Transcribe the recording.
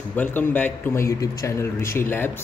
Welcome back to my YouTube channel Rishi Labs.